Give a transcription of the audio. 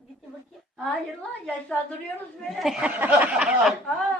Gitti bakayım. Hayır lan yaşlandırıyoruz böyle. Ha.